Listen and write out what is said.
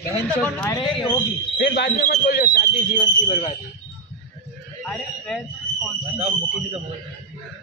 अरे होगी। फिर बाद में मत बोलियो शादी जीवन की बर्बादी। अरे मैं कौन सा? Booking the.